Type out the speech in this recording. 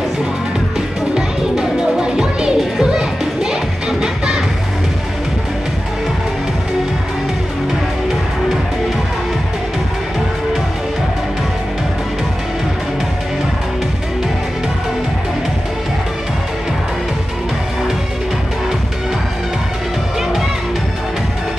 うまいものは良いに食えね、あなた。